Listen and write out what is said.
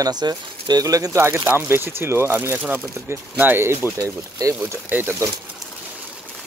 আছে। তো এগুলো কিন্তু আগে দাম বেশি ছিল, আমি এখন আপনাদেরকে না এই বইটা এইটা ধরো।